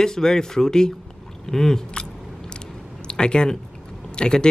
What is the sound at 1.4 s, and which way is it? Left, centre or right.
Speech, centre.